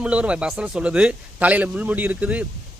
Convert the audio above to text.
உள்ளவர் வசனம் சொல்லுது, தலையில முள்முடி இருக்குது.